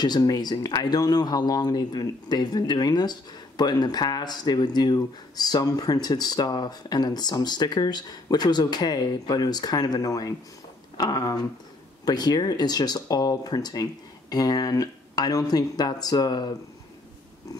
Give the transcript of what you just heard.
Is amazing. I don't know how long they've been doing this, but in the past they would do some printed stuff and then some stickers, which was okay, but it was kind of annoying. But here it's just all printing, and I don't think that's a